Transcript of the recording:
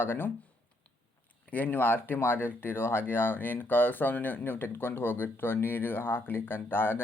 ಏನು ನೀವು ಆರತಿ ಮಾಡಿರ್ತೀರೋ, ಹಾಗೆ ಏನು ಕಳಸವನ್ನು ನೀವು ತೆಗೆದುಕೊಂಡು ಹೋಗಿರ್ತೀರೋ ನೀರು ಹಾಕ್ಲಿಕ್ಕಂತ.